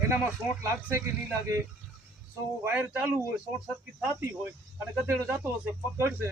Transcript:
એનામાં શોર્ટ લાગશે કે નહીં લાગે? સો વાયર ચાલુ હોય, શોર્ટ સર્કિટ થતી હોય અને ગધેડો જતો હશે, પગ ગળશે.